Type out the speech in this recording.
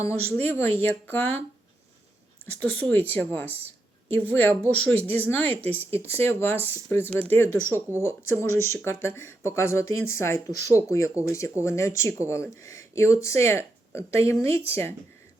Можлива, яка стосується вас. І ви або щось дізнаєтесь, і це вас призведе до шокового, це може ще карта показувати інсайту, шоку якогось, якого ви не очікували. І оце таємниця.